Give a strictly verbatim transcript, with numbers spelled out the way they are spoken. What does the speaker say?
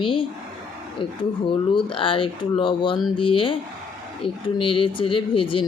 একটু হলুদ আর একটু লবণ দিয়ে একটু নেড়ে চেড়ে ভেজে।